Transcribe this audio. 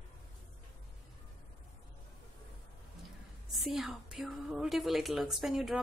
See how beautiful it looks when you drop.